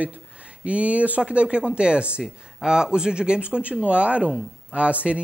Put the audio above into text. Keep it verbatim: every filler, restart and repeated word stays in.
E só que daí o que acontece? Ah, os videogames continuaram a serem